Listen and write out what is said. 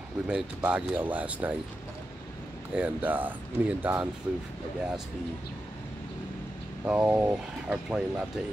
We made it to Baguio last night, and me and Don flew from Legazpi. Oh, our plane left at